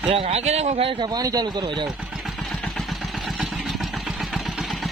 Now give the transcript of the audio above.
આગે રાખો, ખાય પાણી ચાલુ કરવા જાવ.